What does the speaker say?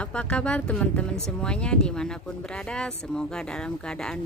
Apa kabar teman-teman semuanya dimanapun berada? Semoga dalam keadaan